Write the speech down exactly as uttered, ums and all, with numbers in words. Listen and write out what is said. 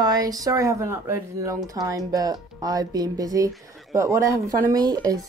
Guys, sorry I haven't uploaded in a long time, but I've been busy. But what I have in front of me is